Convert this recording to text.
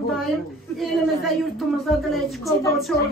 Doim elimizda, yurtimizda dilay qo'llovchi.